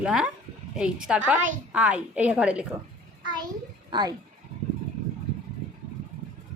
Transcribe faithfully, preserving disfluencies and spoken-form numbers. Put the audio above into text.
হ্যাঁ, এইচ। তারপর I. I, এই ঘরে লেখো। I. I.